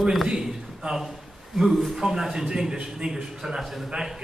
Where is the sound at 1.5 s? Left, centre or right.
Centre.